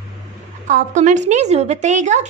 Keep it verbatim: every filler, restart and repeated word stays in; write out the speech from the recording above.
आप कमेंट्स में ज़रूर बताइएगा।